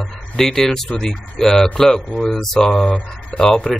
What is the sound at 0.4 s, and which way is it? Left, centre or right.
A man's voice, centre.